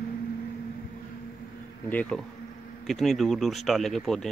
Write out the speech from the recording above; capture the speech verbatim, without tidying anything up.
देखो कितनी दूर दूर शटाले के पौधे।